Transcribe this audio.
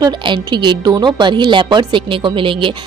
और entry gate दोनों पर ही लेपर्ड्स देखने को मिलेंगे।